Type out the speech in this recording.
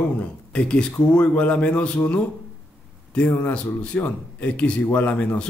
1. X cubo igual a menos 1 tiene una solución, x igual a menos